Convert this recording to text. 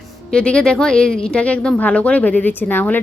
এদিকে দেখো এটাকে একদম ভালো করে বেঁধে দিচ্ছি, না হলে।